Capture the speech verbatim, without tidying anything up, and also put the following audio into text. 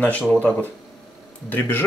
Начало вот так вот дребезжать.